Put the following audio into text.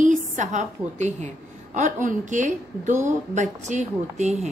साहब होते हैं और उनके दो बच्चे होते हैं।